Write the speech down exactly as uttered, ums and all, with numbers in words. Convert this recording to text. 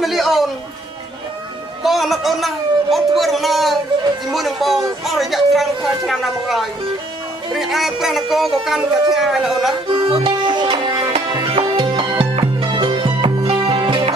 មលីអូនបងអាណិតអូនណាស់អូនធ្វើដំណើរជាមួយនឹងបងអស់រយៈច្រើនខែឆ្នាំណាស់មកហើយរីឯព្រះនគរក៏កាន់តែឆ្ងាយណាអូនណា។